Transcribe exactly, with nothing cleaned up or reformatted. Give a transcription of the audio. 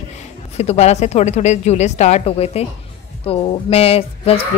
फिर दोबारा से थोड़े थोड़े झूले स्टार्ट हो गए थे, तो मैं बस।